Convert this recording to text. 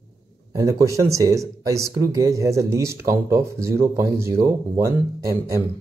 And the question says a screw gauge has a least count of 0.01 mm.